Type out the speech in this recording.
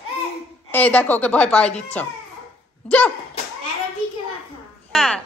এই দেখো, ওকে ভয় পাওয়াই দিচ্ছ। যাও। হ্যাঁ।